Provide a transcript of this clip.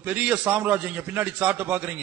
பெரிய சாம்ராஜ்யம். இங்க பின்னாடி சார்ட் பாக்குறீங்க.